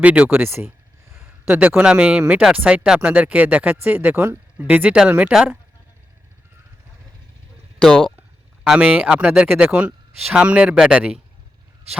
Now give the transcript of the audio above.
Video করেছি। তো দেখুন, আমি মিটার সাইডটা আপনাদেরকে দেখাচ্ছি। দেখুন, ডিজিটাল মিটার। তো আমি আপনাদেরকে দেখুন সামনের ব্যাটারি।